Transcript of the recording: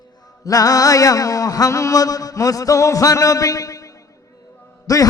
লা ইয়া মুহাম্মদ মুস্তাফা নবী। দুই।